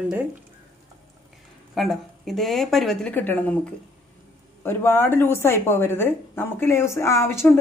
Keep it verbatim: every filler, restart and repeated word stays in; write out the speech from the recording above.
ഉണ്ട് കണ്ടോ, ഇതേ പരുവത്തിൽ കിട്ടണം നമുക്ക്. ഒരുപാട് ലൂസായി പോവരുത്. നമുക്ക് ലൂസ് ആവശ്യമുണ്ട്.